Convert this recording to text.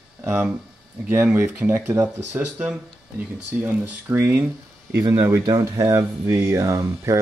Again, we've connected up the system, and you can see on the screen, even though we don't have the